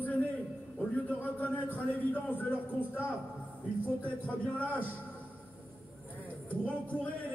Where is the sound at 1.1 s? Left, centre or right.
Left.